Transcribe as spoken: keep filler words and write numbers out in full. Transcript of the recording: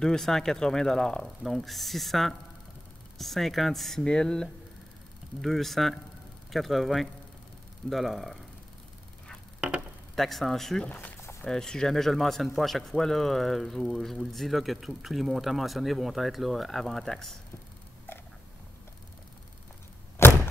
deux cent quatre-vingts dollars. Donc, six cent cinquante-six mille deux cent quatre-vingts dollars. Taxe en su. Euh, si jamais je ne le mentionne pas à chaque fois, là, euh, je vous, je vous le dis là, que tout, tous les montants mentionnés vont être là, avant taxe.